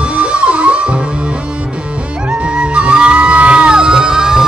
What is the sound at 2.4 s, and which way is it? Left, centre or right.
Music, right.